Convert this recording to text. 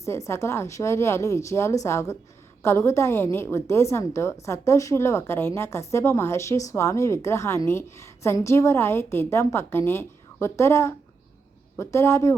సకల ఐశ్వర్యాలు విజయాలు కలుగుతాయని ఉద్దేశంతో సప్తర్షుల్లో ఒకరైన కశ్యప మహర్షి స్వామి విగ్రహాన్ని సంజీవరాయ తీర్థం పక్కనే ఉత్తరాభి.